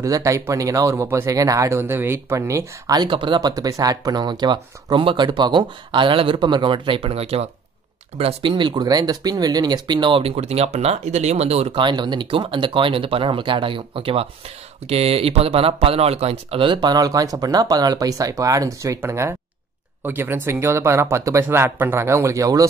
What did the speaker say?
இதை டைப் பண்ணிங்கன்னா ஒரு 30 செகண்ட் ஆட் வந்து வெயிட் பண்ணி அதுக்கப்புறம் தான் 10 பைசா ஆட் பண்ணுவாங்க, ஓகேவா? ரொம்ப கடுப்பாகும். அதனால் விருப்பம் இருக்க மட்டும் ட்ரை பண்ணுங்க, ஓகேவா? இப்போ நான் ஸ்பின் வீல் கொடுக்குறேன். இந்த ஸ்பின் வீல்லையும் நீங்கள் ஸ்பின் அப்படின்னு கொடுத்தீங்க அப்படின்னா இதுலேயும் வந்து ஒரு காயினில் வந்து நிற்கும். அந்த காயின் வந்து பார்த்தீங்கன்னா நம்மளுக்கு ஆட் ஆகும், ஓகேவா? ஓகே, இப்போ வந்து பார்த்தீங்கன்னா 14 காயின்ஸ், அதாவது 14 காயின்ஸ் அப்படின்னா 14 பைசா. இப்போ ஆட் வந்துச்சு, வெயிட் பண்ணுங்க. ஓகே ஃப்ரெண்ட்ஸ், இங்கே வந்து பார்த்தீங்கன்னா 10 பைசா தான் ஆட் பண்ணுறாங்க. உங்களுக்கு எவ்வளோ